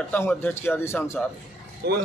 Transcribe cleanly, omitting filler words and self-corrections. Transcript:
करता हूँ अध्यक्ष के आदेशानुसार। तो।